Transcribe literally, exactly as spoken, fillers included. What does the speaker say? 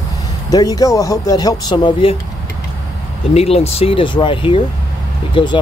There you go. I hope that helps some of you. The needle and seed is right here. It goes up.